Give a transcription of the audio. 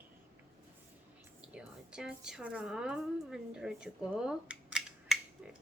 여자처럼 만들어주고.